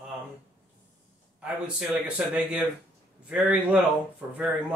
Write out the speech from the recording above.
I would say, like I said, they give very little for very much.